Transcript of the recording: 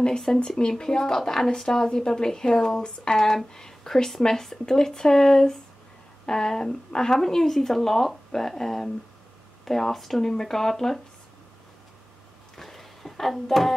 And they sent it me in PR. We've got the Anastasia Beverly Hills Christmas glitters. I haven't used these a lot, but they are stunning regardless. And then